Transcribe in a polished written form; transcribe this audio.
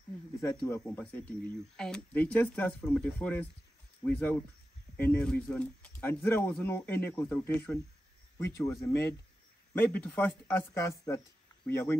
They said we are compensating you. And they chased us from the forest without any reason, and there was no any consultation which was made, maybe to first ask us that we are going.